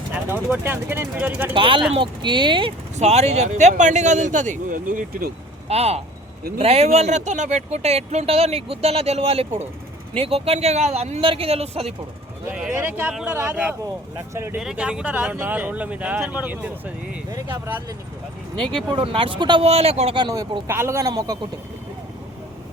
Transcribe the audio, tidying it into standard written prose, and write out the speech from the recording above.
నాకు డౌట్ కొట్టే, అందుకే నేను వీడియో రికార్డింగ్. కాళ్ళు మొక్కి సారీ చెప్తే బండి కదులుతుంది. నువ్వు ఎందుకు తిట్టినావు? డ్రైవర్లతో పెట్టుకుంటే ఎట్లుంటుందో నీకు గుద్దలా తెలియాలి ఇప్పుడు. నీకు ఒక్కనికే కాదు, అందరికీ తెలుస్తుంది ఇప్పుడు. వేరే క్యాబ్ కూడా రాదు. లక్షలు పెట్టి వేరే క్యాబ్ కూడా రాదు నీకు. రోడ్ల మీద నీకేం టెన్షన్ పడకు నువ్వు. తెలుస్తుంది? వేరే క్యాబ్ రాదులే నీకు. నీకు ఇప్పుడు నడుచుకుంటా పోవాలి కొడక నువ్వు ఇప్పుడు కాళ్ళుగానే మొక్కకుంటే.